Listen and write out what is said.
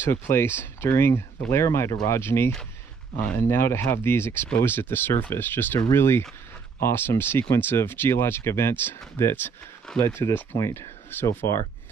Took place during the Laramide orogeny, and now to have these exposed at the surface, just a really awesome sequence of geologic events that's led to this point so far.